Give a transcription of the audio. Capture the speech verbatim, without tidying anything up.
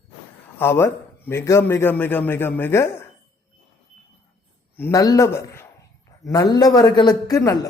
அவர் மிக மிக மிக மிக மிக நல்லவர், நல்லவர்களுக்கு நல்லவர்.